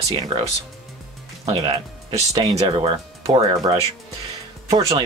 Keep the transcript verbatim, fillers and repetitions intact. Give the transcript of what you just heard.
And gross. Look at that. There's stains everywhere. Poor airbrush. Fortunately,